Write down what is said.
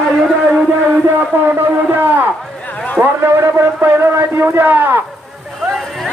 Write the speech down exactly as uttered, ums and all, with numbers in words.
येऊ द्या, येऊ द्या, येऊ द्या, पावडा येऊ द्या. वरल्या पहिलं नाही, येऊ द्या.